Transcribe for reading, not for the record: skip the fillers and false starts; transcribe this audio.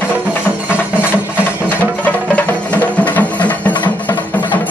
(no speech)